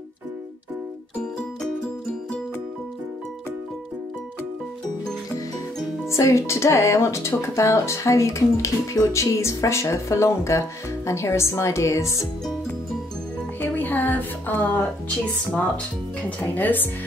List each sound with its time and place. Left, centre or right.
6.0 s speech: left
13.6 s music: left
16.2 s speech: centre